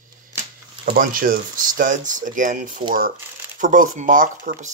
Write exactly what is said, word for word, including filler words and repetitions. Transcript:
A bunch of studs, again, for, for both M O C purposes.